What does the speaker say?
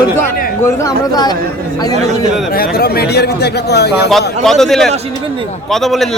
কত দিলেন? কত বলে?